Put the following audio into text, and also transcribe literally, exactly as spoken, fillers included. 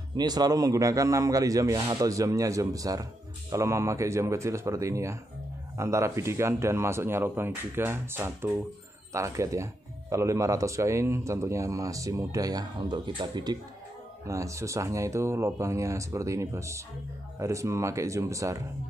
Ini selalu menggunakan enam kali zoom ya, atau zoomnya zoom besar. Kalau memakai zoom kecil seperti ini ya, antara bidikan dan masuknya lubang juga satu target ya. Kalau lima ratus koin tentunya masih mudah ya untuk kita bidik. Nah, susahnya itu lubangnya seperti ini bos, harus memakai zoom besar.